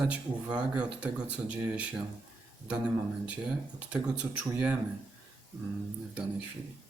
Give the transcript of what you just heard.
Uwagę od tego, co dzieje się w danym momencie, od tego, co czujemy w danej chwili.